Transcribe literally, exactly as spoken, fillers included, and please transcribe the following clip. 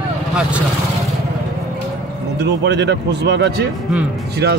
আচ্ছা। নদীর ওপারে যেটা খোশবাগ আছে, হুম। সিরাজ।